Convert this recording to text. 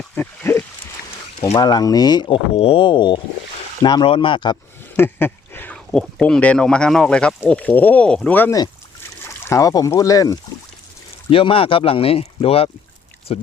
ผมว่าหลังนี้ โอ้โห น้ำร้อนมากครับ โอ้กุ้งเด่นออกมาข้างนอกเลยครับ โอ้โห ดูครับนี่ หาว่าผมพูดเล่น เยอะมากครับหลังนี้ ดูครับ สุด